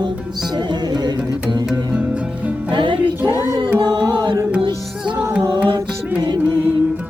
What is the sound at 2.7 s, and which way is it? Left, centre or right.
Music, right.